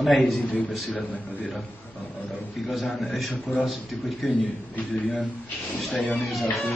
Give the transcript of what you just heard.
Nehéz időkben születnek azért a dalok igazán, és akkor azt hittük, hogy könnyű idő jön, és te nézel.